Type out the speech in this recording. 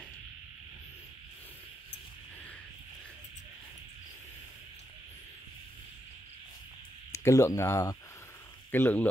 Cái lượng.